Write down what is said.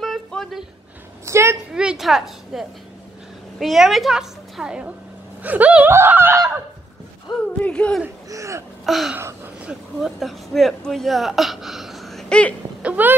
For the since we touched it. We never touched the tail. Oh my god. Oh, what the flip was that? It.